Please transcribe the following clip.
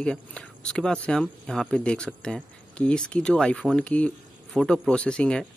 ठीक है। उसके बाद से हम यहाँ पे देख सकते हैं कि इसकी जो आईफोन की फ़ोटो प्रोसेसिंग है।